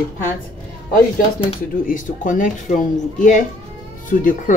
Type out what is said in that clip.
The pants, all you just need to do is to connect from here to the crotch.